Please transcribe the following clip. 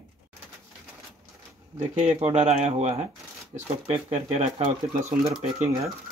देखिए एक ऑर्डर आया हुआ है, इसको पैक करके रखा हुआ, कितना सुंदर पैकिंग है।